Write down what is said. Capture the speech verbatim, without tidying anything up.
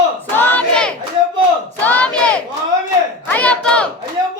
சுவாமியே! ஐயப்போ! சுவாமியே! சுவாமியே! ஐயப்போ! ஐயப்போ!